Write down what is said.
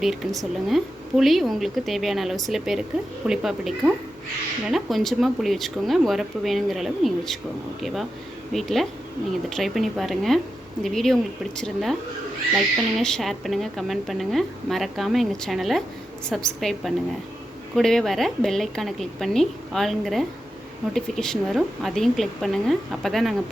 எப்படி இருக்குன்னு சொல்லுங்கள். புளி உங்களுக்கு தேவையான அளவு, சில பேருக்கு புளிப்பாக பிடிக்கும், இல்லைன்னா கொஞ்சமாக புளி வச்சுக்கோங்க. உரப்பு வேணுங்கிற அளவு நீங்கள் வச்சுக்கோங்க. ஓகேவா? வீட்டில் நீங்கள் இதை ட்ரை பண்ணி பாருங்கள். இந்த வீடியோ உங்களுக்கு பிடிச்சிருந்தா லைக் பண்ணுங்கள், ஷேர் பண்ணுங்கள், கமெண்ட் பண்ணுங்கள். மறக்காமல் எங்கள் சேனலை சப்ஸ்கிரைப் பண்ணுங்கள். கூடவே வர பெல் ஐக்கானை கிளிக் பண்ணி ஆளுங்கிற நோட்டிஃபிகேஷன் வரும், அதையும் கிளிக் பண்ணுங்கள். அப்போ தான் நாங்கள்